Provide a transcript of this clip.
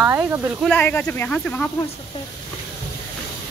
आएगा, बिल्कुल आएगा, जब यहाँ से वहाँ पहुँच सकता है।